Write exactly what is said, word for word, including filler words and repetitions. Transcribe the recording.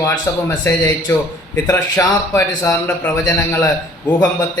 WhatsApp message അയച്ചു, ഇത്ര ഷാർപ്പായിട്ട് സാറിന്റെ പ്രവചനങ്ങൾ ഭൂകമ്പത്തെ.